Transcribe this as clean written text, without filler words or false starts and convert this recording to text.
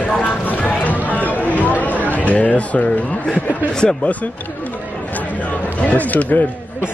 Yes, sir. Is that busting? It's too good.